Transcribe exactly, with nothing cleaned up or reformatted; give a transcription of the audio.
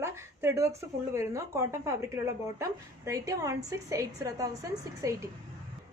Thread works full വരുന്നു. Cotton ഫാബ്രിക്കിലുള്ള bottom. Rate one six eight zero, thousand six eighty.